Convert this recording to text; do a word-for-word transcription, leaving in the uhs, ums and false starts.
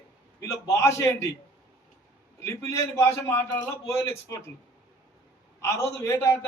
వీళ్ళ భాష ఏంటి? లిపి లేని భాష మాట్లాడాల బోయలు ఎక్స్పర్ట్లు. ఆ రోజు వేట.